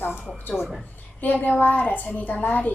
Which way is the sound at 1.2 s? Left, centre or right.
Left.